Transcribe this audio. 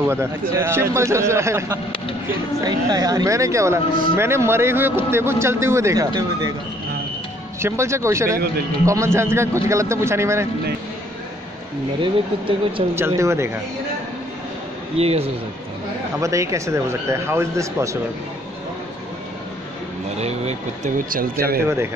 हुआ था। सिंपल सा। सही था यार। मैंने क्या बोला? मैंने मरे हुए कुत्ते को चलते हुए देखा। चलते हुए देखा। हाँ। सिंपल सा क्वेश्चन है, कॉमन सेंस का, कुछ गलत तो पूछा नहीं मैंने। नहीं। मरे हुए कुत्ते को चलते हुए देखा, ये कैसे हो सकता है? अब बताइए कैसे हो सकता है? How is this possible? मरे हुए कुत्ते को चलते हुए देखा।